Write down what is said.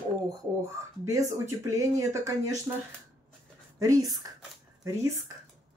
Ох, ох, без утепления это, конечно, риск. Риск.